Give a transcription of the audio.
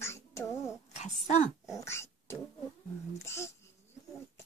갔어. 갔어? 응, 갔어.